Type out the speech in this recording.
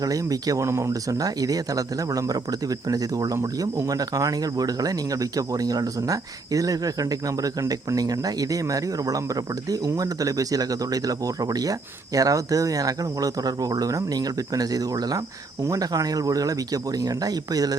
விற்க வேணும் அப்படின்னு சொன்னால் இதே தளத்தில் விளம்பரப்படுத்தி விற்பனை செய்து கொள்ள முடியும். உங்களோட காணிகள் வீடுகளை நீங்கள் விற்க போகிறீங்கன்னு சொன்னால் இதில் இருக்கிற கண்டெக்ட் நம்பருக்கு கண்டெக்ட் பண்ணீங்கன்னா இதே மாதிரி ஒரு விளம்பரப்படுத்தி உங்களோட தொலைபேசி இலக்கத்தோடு இதில் போடுறபடியாக யாராவது தேவையானாக்கள் உங்களுக்கு தொடர்பு கொள்ளுவினம், நீங்கள் விற்பனை செய்து கொள்ளலாம். உங்களோட காணிகள் வீடுகளை விற்க போகிறீங்கன்னா இப்போ இதில்.